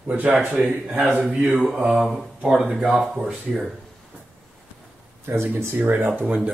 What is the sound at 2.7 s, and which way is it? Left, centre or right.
Mantra, centre.